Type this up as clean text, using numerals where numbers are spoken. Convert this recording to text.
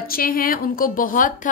बच्चे हैं उनको बहुत।